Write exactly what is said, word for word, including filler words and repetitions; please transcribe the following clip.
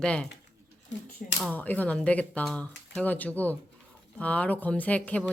그렇지. 어, 이건 안 되겠다 해가지고 바로 검색해보.